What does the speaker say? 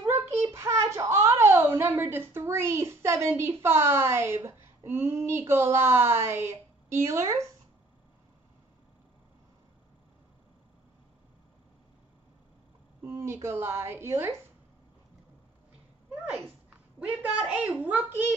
Rookie patch auto number to 375, Nikolaj Ehlers. Nikolaj Ehlers. Nice. We've got a rookie